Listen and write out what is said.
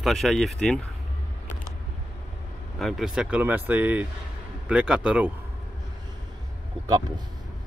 Așa ieftin. Am impresia că lumea asta e plecată rău cu capul.